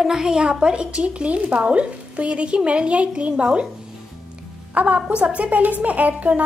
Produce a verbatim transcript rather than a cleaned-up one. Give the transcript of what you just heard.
करना है यहाँ पर एक चाहिए क्लीन बाउल। तो ये देखिए मैंने लिया है क्लीन बाउल। अब आपको सबसे पहले इसमें ऐड करना।